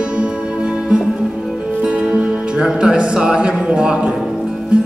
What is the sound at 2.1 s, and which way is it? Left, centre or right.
Music, centre.